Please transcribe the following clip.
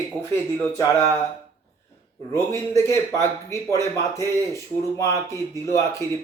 গোফে দিল চারা। রঙিন দেখে পাগড়ি পরে মাথে, সুরমা কি দিল আখির।